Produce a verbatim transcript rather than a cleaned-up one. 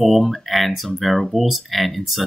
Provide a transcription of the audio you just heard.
Form and some variables and insert.